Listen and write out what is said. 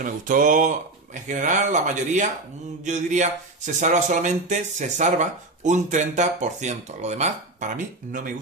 Me gustó en general la mayoría, yo diría, se salva solamente, se salva un 30%. Lo demás, para mí, no me gusta.